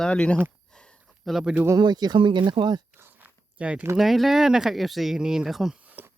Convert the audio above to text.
เลยนะครับ แล้วเราไปดูมะม่วงขี้ขมิ้นกันนะครับว่า ใหญ่ถึงไหนแล้วนะครับ FC นี่นะครับ